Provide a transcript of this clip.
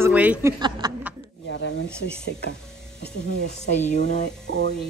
Güey. Ya, realmente soy seca. Este es mi desayuno de hoy.